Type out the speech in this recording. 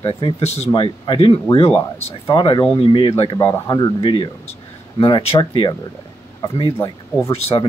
I think this is my, I didn't realize, I thought I'd only made like about 100 videos, and then I checked the other day. I've made like over